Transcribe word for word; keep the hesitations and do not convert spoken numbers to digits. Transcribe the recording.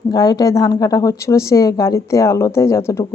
গাড়িটায় ধান কাটা হচ্ছিলো, সে গাড়িতে আলোতে যতটুকু।